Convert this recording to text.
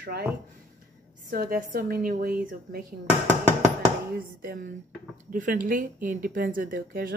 Try. So there's so many ways of making these, and I use them differently. It depends on the occasion.